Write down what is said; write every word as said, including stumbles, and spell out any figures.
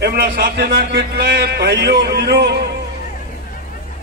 એમના સાથેના કેટલાય ભાઈઓ, વીરો.